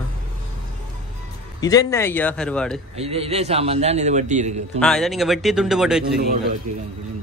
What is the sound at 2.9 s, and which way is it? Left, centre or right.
A man's voice, centre.